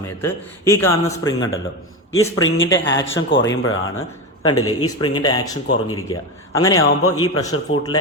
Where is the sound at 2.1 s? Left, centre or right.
Left.